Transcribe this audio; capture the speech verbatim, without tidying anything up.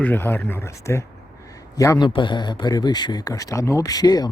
Дуже гарно росте. Явно пе- перевищує каштан. Ну, взагалі, я вам.